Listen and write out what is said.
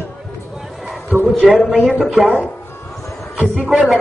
तो वो जहर नहीं है तो क्या है? किसी को।